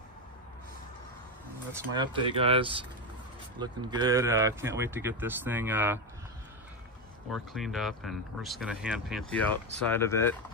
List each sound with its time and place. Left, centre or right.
1.7 s speech: centre
7.2 s speech: centre